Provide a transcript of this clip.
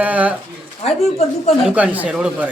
Highway ઉપર દુકાન. દુકાન છે રોડ ઉપર.